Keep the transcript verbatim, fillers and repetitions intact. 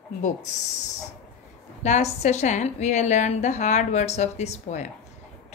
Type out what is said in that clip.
Books. Last session we have learned the hard words of this poem.